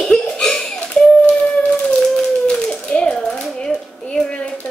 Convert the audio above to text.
Ew, you really.